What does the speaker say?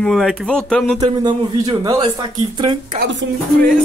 Moleque, voltamos, não terminamos o vídeo não, nós tá aqui trancado, fomos presos.